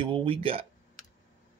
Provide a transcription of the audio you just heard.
What we got.